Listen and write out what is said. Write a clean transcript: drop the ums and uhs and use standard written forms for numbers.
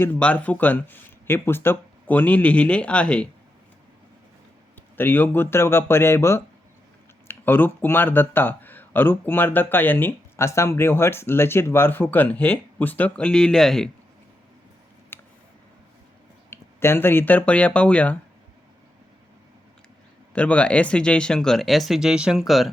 बारफुकन हे पुस्तक कोणी लिहिले आहे? तर योग्य उत्तर बघा पर्याय ब, अरूप कुमार दत्ता. अरूप कुमार दत्ता यांनी आसाम ब्रेव्हहार्ट्स लचित बारफुकन हे पुस्तक लिहिले आहे. त्यानंतर इतर पर्याय पाहूया. तर बघा, एस जयशंकर, एस जयशंकर.